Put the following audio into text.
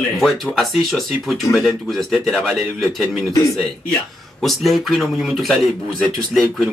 Mfowethu, asisho siphuthume lento ukuze sidedele abaleli kule 10 minutes esele. USlay Queen, omunye umuntu uhlale ezibuza ethi uSlay Queen.